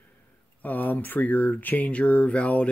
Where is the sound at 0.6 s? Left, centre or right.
Left.